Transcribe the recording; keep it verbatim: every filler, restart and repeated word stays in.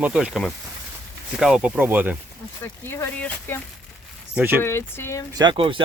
Шматочками. Цікаво попробувати. Ось такі горішки. Короче, Спеції. Всякого.